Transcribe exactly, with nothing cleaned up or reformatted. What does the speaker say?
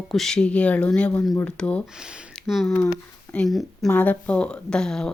ಖುಷಿಗೆ ಅಳುನೇ ಬಂದ್ಬಿಡ್ತು. ಹಿಂಗೆ ಮಾದಪ್ಪ ದ.